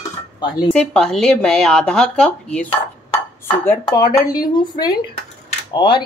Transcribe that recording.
पहले से पहले मैं आधा कप ये शुगर पाउडर ली हूँ फ्रेंड, और